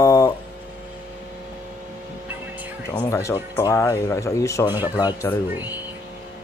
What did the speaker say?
Cok ngomong gak iso tok ae, gak iso-iso nek gak belajar iku.